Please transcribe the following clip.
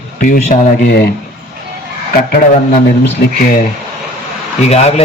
PU ಶಾಲೆಗೆ ಕಟ್ಟಡವನ್ನು ನಿರ್ಮಿಸಲಿಕ್ಕೆ ಈಗಾಗಲೇ.